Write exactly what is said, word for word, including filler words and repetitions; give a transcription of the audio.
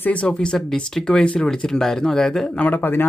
Excise officer district വൈസിൽ വിളിച്ചിട്ടുണ്ടായിരുന്നു. അതായത് നമ്മുടെ പതിനാറ്.